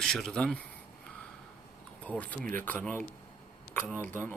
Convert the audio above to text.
Dışarıdan hortum ile kanaldan.